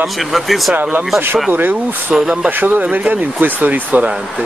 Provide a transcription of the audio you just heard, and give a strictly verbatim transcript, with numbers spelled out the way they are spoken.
Tra l'ambasciatore russo e l'ambasciatore americano in questo ristorante.